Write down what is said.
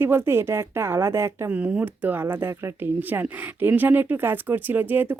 বলতে এটা একটা আলাদা একটা মুহূর্ত, আলাদা একটা টেনশান একটু কাজ করছিল, যেহেতু।